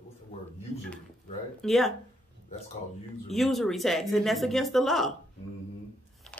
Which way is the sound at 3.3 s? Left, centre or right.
Centre.